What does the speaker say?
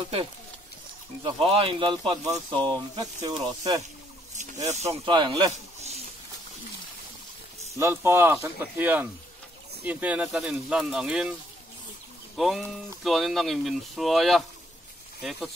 Te in zavaiin Lalpan malsawm vek cheu rawh se. He tawngtai ang le. Lalpa kan Pathian, i hnena kan inhlan angin kawng tluanin nangin min hruai a, he khaw.